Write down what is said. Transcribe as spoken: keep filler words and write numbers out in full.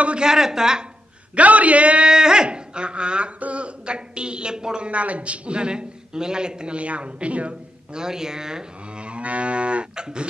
ಕ್ಯಾರೆತ್ತ ಗೌರಿಯೇ. ಆತು ಗಟ್ಟಿ ಲೆಪ್ಪೊಡುಂದಾಲಜ್ಜಿ ಮೆಲ್ಲಲೆತ್ತನಲ್ಲ ಯಾವ ಗೌರಿಯ.